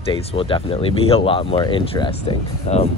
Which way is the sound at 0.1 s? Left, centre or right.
Centre.